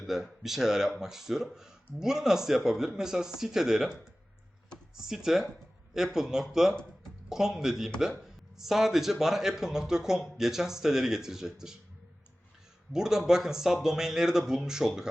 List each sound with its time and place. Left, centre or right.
0.0 s a man's voice: centre
12.9 s speech: centre